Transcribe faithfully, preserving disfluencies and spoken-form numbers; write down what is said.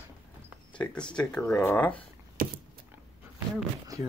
Take the sticker off. There we